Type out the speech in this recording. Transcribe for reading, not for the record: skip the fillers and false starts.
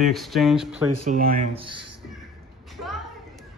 The Exchange Place Alliance.